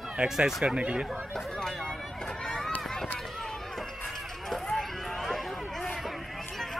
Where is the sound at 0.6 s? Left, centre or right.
Right.